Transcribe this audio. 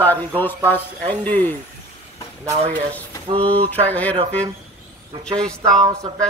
He goes past Andy. Now he has full track ahead of him to chase down Sebastian.